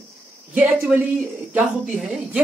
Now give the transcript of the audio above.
ये एक्चुअली क्या होती है? ये